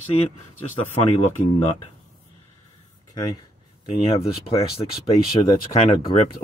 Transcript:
See it? Just a funny looking nut. Okay. Then you have this plastic spacer that's kind of gripped.